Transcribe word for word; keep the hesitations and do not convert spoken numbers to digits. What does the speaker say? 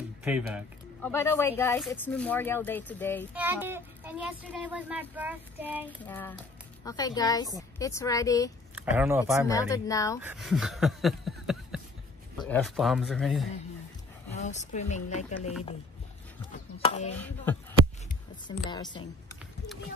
Payback. Oh, by the way, guys, it's Memorial Day today. And, and yesterday was my birthday. Yeah. Okay, guys, it's ready. I don't know if I'm It's melted ready. now. F-bombs or anything. Mm-hmm. No screaming like a lady. Okay. That's embarrassing.